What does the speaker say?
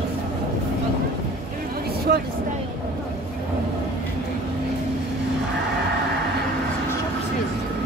Everybody's trying to stay on the.